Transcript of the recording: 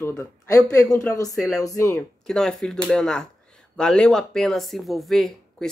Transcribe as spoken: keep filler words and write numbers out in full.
Toda. Aí eu pergunto pra você, Leozinho, que não é filho do Leonardo, valeu a pena se envolver com esse